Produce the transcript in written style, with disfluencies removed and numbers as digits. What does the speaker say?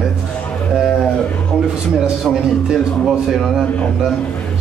Om du får summera säsongen hittills, vad säger du om den?